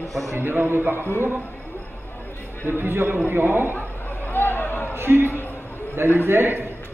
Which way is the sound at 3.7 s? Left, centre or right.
Left.